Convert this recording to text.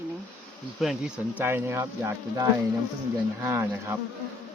เพื่อนๆที่สนใจนะครับ อยากจะได้น้ำผึ้งเดือน5นะครับ